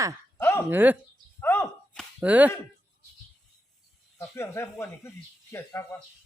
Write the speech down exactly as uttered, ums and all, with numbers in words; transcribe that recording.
เอา เออ เอา เออ กับเครื่องใส่พวกนี้คือสิเครียดครับวะ